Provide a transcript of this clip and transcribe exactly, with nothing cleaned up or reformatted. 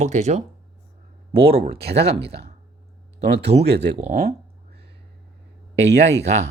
반복되죠? Moreover, 게다가입니다. 또는 더욱이 되고 에이아이가.